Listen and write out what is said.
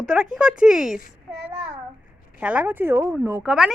তোরা কি করছিস? খেলা করছিস? ও নৌকা বানিয়ে।